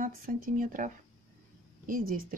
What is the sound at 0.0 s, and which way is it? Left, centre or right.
Speech, right.